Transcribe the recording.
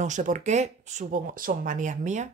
No sé por qué, supongo, son manías mías.